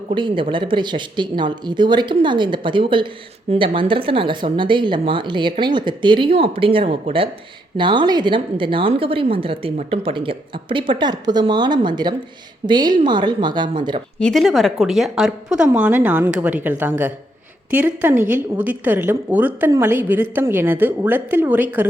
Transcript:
கூடிய இந்த வளர்பிறை சஷ்டி நாள் இதுவரைக்கும் நாங்கள் இந்த பதிவுகள் இந்த மந்திரத்தை நாங்கள் சொன்னதே இல்லைம்மா, இல்லை ஏற்கனவே எங்களுக்கு தெரியும் அப்படிங்கிறவங்க கூட நாளைய தினம் இந்த 4 வரி மந்திரத்தை மட்டும் படிங்க. அப்படிப்பட்ட அற்புதமான மந்திரம் வேல்மாறல் மகா மந்திரம். இதில் வரக்கூடிய அற்புதமான 4 வரிகள் தாங்க. திருத்தணியில் உதித்தருளும் ஒருத்தன்மலை விருத்தம் எனது உளத்தில் உரை.